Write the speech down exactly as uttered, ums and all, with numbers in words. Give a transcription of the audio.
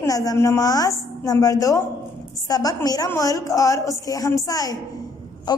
नज़म नमाज। नंबर दो, सबक मेरा मुल्क और उसके हमसाए।